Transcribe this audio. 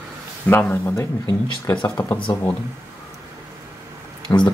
Данная модель механическая с автоподзаводом. С